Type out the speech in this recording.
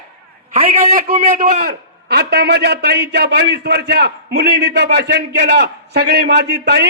हाय का एक उमेदवार? आता माझ्या ताईच्या 22 वर्षा मुलींनी तर भाषण केलं, सगळी माझी ताई.